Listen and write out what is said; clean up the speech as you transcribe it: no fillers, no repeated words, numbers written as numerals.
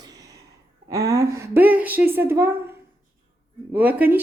Б62 лаконічно.